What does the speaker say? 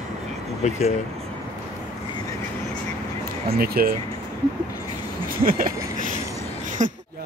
Baba ke. Anne ke.